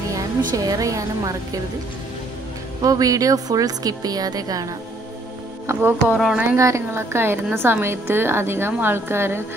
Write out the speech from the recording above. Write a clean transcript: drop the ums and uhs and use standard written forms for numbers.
ചെയ്യാനും ഷെയർ ചെയ്യാനും മറക്കരുത്. അപ്പോൾ video full skip ചെയ്യാതെ കാണാം. അപ്പോൾ കൊറോണയും കാര്യങ്ങളൊക്കെ ആയിരുന്ന സമയത്ത് അധികം ആൾക്കാർ